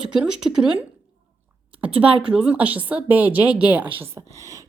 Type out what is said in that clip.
Tükürmüş. Tükürüğün tüberkülozun aşısı BCG aşısı.